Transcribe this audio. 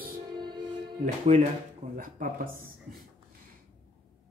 En la escuela con las papas.